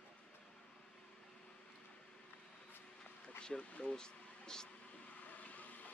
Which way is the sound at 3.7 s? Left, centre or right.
Left.